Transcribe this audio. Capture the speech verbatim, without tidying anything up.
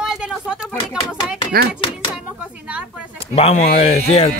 El de nosotros, porque como sabe que yo y la Chilín sabemos cocinar, por eso es que... Vamos a ver, es cierto.